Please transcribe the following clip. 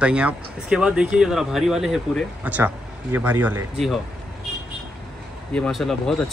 बताइए आप। इसके बाद देखिए ये ज़रा भारी वाले हैं पूरे। अच्छा, ये भारी वाले। जी हाँ, ये माशाल्लाह बहुत अच्छे।